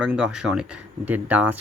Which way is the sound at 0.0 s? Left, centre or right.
Centre.